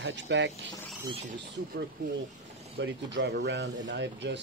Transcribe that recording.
Hatchback, which is a super cool body to drive around, and I've just